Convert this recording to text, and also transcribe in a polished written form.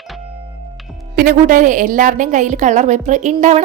പിന്നെ കൂട്ടുകാരെ, എല്ലാവരുടെയും കയ്യിൽ കളർ പേപ്പർ ഉണ്ടാവണം.